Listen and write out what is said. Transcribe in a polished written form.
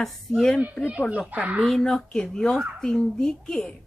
Siempre por los caminos que Dios te indique.